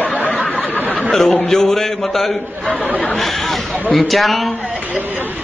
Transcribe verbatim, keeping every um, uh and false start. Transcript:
រួមយូរទេមកទៅអញ្ចឹង។